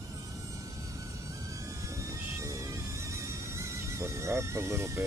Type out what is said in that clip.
Okay, so let's put her up a little bit.